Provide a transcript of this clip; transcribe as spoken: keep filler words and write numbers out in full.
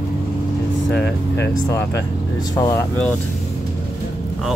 It's uh, Kirkstall Abbey. Just follow that road.